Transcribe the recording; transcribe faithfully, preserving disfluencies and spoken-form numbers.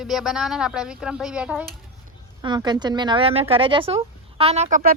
બે બનાવવાના ને. આપણે વિક્રમભાઈ બેઠા છે, આમાં કંચનબેન. હવે અમે ઘરે જશું. આના કપડાં.